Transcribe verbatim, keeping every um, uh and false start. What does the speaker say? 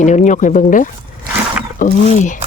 เดี๋ยวยกให้เบิ่งเด้อ โอ้ย